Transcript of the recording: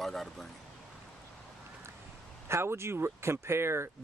I got to bring it. How would you compare